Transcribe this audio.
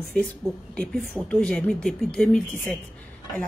Facebook, depuis photo, j'ai mis depuis 2017. Elle a